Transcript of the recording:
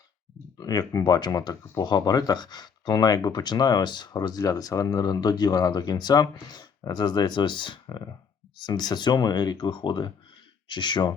Як ми бачимо, так по габаритах, то вона якби починає ось розділятися, але не доділена до кінця. Це, здається, ось 77-й рік виходить, чи що.